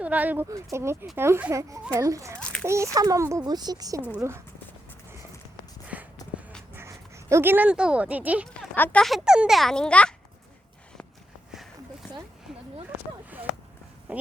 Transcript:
줄 알고 의사만 보고 씩씩 울어. 여기는 또 어디지? 아까 했던 데 아닌가?